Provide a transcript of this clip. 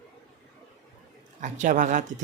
आजच्या भागात इथे.